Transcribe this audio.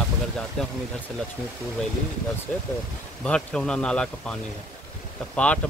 आप अगर जाते हो इधर से लक्ष्मीपुर रैली इधर से, तो भर ठेहुना नाला का पानी है। तो पार्ट।